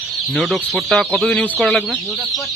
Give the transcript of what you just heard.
নিওডক্স 4টা কতদিন ইউজ করা লাগবে? নিউডক্স।